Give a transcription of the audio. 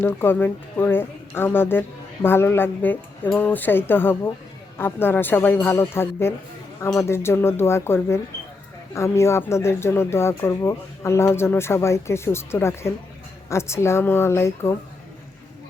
Comment করে আমাদের ভালো লাগবে এবং উৎসাহিত হব। আপনারা সবাই ভালো থাকবেন, আমাদের জন্য দোয়া করবেন, আমিও আপনাদের জন্য দোয়া করব। আল্লাহ যেন সবাইকে সুস্থ রাখেন। আসসালামু আলাইকুম।